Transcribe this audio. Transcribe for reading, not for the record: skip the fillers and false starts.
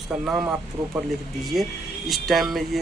उसका नाम आप प्रॉपर लिख दीजिए। इस टाइम में ये।